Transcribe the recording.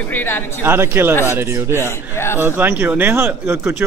Great attitude. And a killer attitude, yeah. Yeah. Thank you. Neha, could you